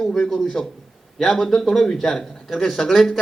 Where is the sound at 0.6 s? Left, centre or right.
Centre.